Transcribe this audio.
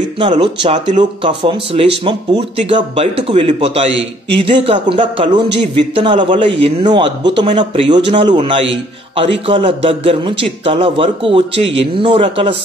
ప్రయత్నాలలో ఛాతిలో కఫం, శ్లేష్మం పూర్తిగా బయటకు వెళ్లిపోతాయి. ఇదే కాకుండా కలోంజీ విత్తనాల వల్ల ఎన్నో అద్భుతమైన ప్రయోజనాలు ఉన్నాయి. అరికాల దగ్గర నుంచి తల వరకు వచ్చే ఎన్నో రకాల